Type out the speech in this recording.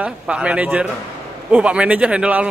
Pak Manajer. Pak Manajer handle Alan.